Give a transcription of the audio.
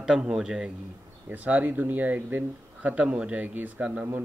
ख़त्म हो जाएगी। ये सारी दुनिया एक दिन ख़त्म हो जाएगी, इसका नामो।